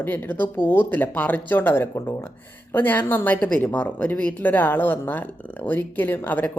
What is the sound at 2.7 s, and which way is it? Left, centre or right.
Speech, left.